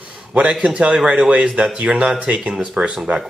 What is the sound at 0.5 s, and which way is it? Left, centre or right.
Speech, centre.